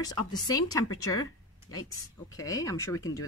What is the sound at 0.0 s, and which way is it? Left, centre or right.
Speech, centre.